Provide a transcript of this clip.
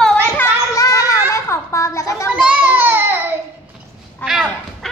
ถ้าเราได้ของปลอมแล้วก็ต้อง เลย อะไรอะ